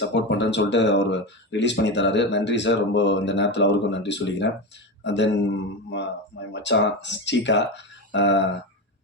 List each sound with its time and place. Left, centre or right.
0.0 s speech: left